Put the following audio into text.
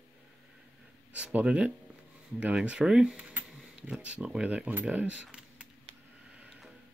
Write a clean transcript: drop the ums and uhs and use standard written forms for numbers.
Spotted it. I'm going through. That's not where that one goes.